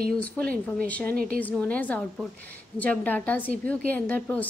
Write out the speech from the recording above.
Useful information, it is known as output. जब data CPU के अंदर।